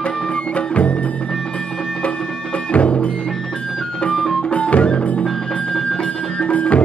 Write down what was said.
(no speech)